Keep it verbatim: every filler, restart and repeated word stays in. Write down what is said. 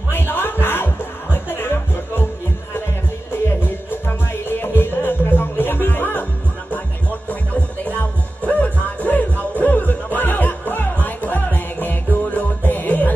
ไม่ร้องนะ ไม่ตี น้ำหยดลงหินอะไรลิ้นเลียหินทำไมเลียหินก็ต้องเลียให้ น้ำลายไก่มดไก่จะอุ่นได้เล่าประธานให้เขาขึ้นมาใหม่ ไม้กวาดแตกแหกดูรูแตก.